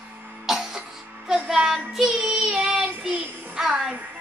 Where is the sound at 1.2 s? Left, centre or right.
Centre.